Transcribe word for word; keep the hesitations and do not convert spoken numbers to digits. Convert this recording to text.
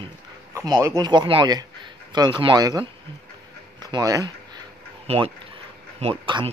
ខ្មោចកូនស្គាល់ខ្មោចទេកូនខ្មោចកូនខ្មោចខ្មោចខ្មោចខំ។